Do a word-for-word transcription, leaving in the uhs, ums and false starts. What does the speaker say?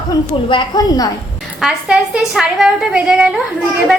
এখন খুলবো, এখন নয়। আস্তে আস্তে সাড়ে বারোটা বেজে গেল। রুহিকে এবার।